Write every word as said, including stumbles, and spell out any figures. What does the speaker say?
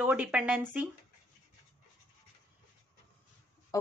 Low dependency.